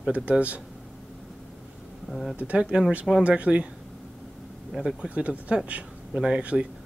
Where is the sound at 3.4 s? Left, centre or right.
Right.